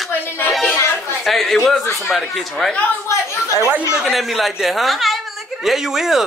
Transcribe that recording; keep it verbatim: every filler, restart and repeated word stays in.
Hey, it was in somebody's kitchen, right? No, it wasn't. It was Hey, why you looking at me like that, huh? I'm not even looking at Yeah, you is.